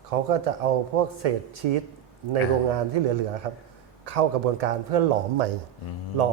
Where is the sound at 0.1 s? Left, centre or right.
Right.